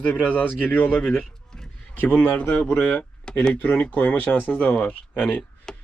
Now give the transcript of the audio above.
Biraz az geliyor olabilir. Ki bunlar da buraya elektronik koyma şansınız da var. Yani.